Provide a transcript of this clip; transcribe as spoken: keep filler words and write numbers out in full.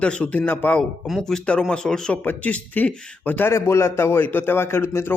સુધીના ભાવ અમુક વિસ્તારોમાં સોળસો પચીસથી વધારે બોલાતા હોય તો તેવા ખેડૂત મિત્રો.